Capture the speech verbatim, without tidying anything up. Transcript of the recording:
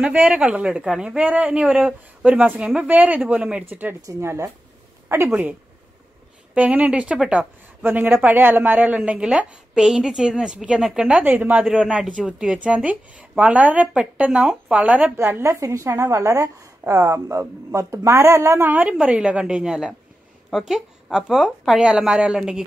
വേറെ കളറിൽ എടുക്കുകയാണെങ്കിൽ വേറെ ഇനി ഒരു ഒരു മാസം കഴിയുമ്പോൾ വേറെ ഇതുപോലെ മേടിച്ചിട്ട് അടിച്ചു കഴിഞ്ഞാൽ അടിപൊളിയായി. ഇപ്പം എങ്ങനെയുണ്ട്, ഇഷ്ടപ്പെട്ടോ? അപ്പോൾ നിങ്ങളുടെ പഴയ അലമാരകളുണ്ടെങ്കിൽ പെയിൻറ്റ് ചെയ്ത് നശിപ്പിക്കാൻ നിൽക്കണ്ട, അത് ഇതുമാതിരി ഒരെണ്ണം അടിച്ച് കുത്തി വെച്ചാൽ മതി. വളരെ പെട്ടെന്നാവും, വളരെ നല്ല ഫിനിഷാണ്, വളരെ മരമല്ലാന്ന് ആരും പറയില്ല കണ്ടു കഴിഞ്ഞാൽ. ഓക്കെ, അപ്പോൾ പഴയ അലമാരകളുണ്ടെങ്കിൽ.